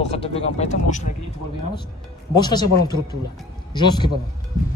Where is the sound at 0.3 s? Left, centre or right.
Centre.